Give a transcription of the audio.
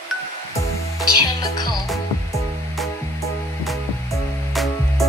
Chemical.